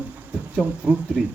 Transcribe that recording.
특정 그룹들이.